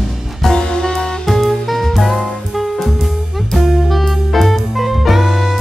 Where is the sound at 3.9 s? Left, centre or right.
Centre.